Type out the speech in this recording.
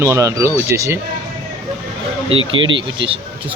అంటారు వచ్చేసి. ఇది కేడి వచ్చేసి.